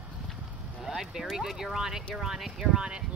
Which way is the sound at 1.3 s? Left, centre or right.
Centre.